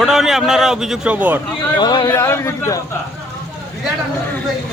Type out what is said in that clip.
ওটাও নি আপনারা অভিযোগ সবর।